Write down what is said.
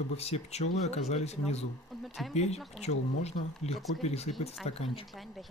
Чтобы все пчелы оказались внизу. Теперь пчел можно легко пересыпать в стаканчик.